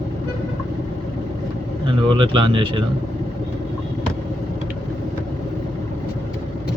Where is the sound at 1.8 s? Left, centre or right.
Right.